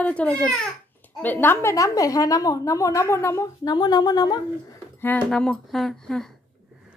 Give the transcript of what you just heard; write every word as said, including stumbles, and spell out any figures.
চলো চলো, নামবে নামবে, হ্যাঁ নামো নামো নামো নামো নামো নামো নামো, হ্যাঁ নামো, হ্যাঁ হ্যাঁ।